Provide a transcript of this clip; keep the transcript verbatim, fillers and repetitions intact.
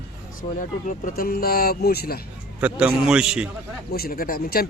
सोन्या टोटल प्रथम मुळशीला. प्रथम मुळशी. मुळशीला गटा म्हणजे.